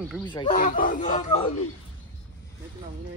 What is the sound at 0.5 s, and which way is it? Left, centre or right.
Speech, left.